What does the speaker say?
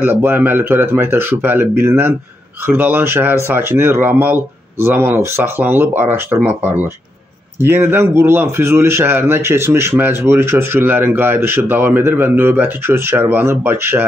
Bu əməli törətməkdə şübhəli bilinən Xırdalan şəhər sakini Ramal Zamanov saxlanılıb, araşdırma aparılır. Yenidən qurulan Füzuli şəhərinə keçmiş məcburi köçkünlərin qayıdışı davam edir və növbəti köç kərvanı Bakı şəhərinə.